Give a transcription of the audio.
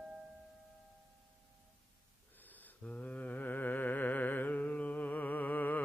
C'est.